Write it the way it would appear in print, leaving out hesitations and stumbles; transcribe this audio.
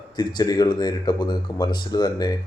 തിരിച്ചടികൾ നേരിട്ടപ്പോൾ നിങ്ങൾക്ക് മനസ്സിൽ തന്നെ.